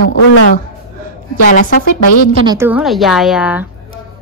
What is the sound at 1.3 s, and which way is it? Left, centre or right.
Speech, left.